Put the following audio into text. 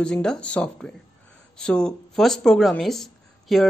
Using the software. So first program is here.